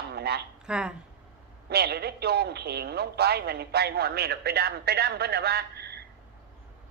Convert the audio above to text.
ำนะ ค่ะ แม่เลยได้โจมเข่งลงไปบัดนี้ไปหัวแม่เลยไปดำไปดำเพิ่นน่ะว่า